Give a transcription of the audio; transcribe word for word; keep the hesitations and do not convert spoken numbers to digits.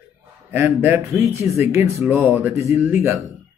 And that which is against law, that is illegal.